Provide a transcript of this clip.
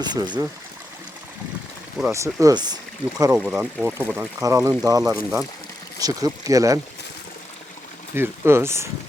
Sözü. Burası Öz. Yukarı Oba'dan, Orta Oba'dan, Karal'ın dağlarından çıkıp gelen bir öz.